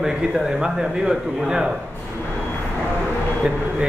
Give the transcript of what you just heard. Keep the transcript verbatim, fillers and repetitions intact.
Me dijiste, además de amigo de tu cuñado.